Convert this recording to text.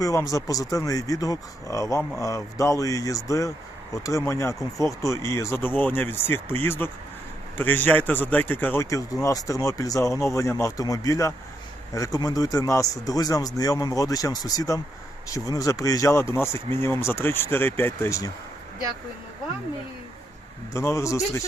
Дякую вам за позитивний відгук, вам вдалої їзди, отримання комфорту і задоволення від всіх поїздок. Приїжджайте за декілька років до нас в Тернопіль за оновленням автомобіля. Рекомендуйте нас друзям, знайомим, родичам, сусідам, щоб вони вже приїжджали до нас як мінімум за 3, 4, 5 тижнів. Дякуємо вам і До нових зустрічей.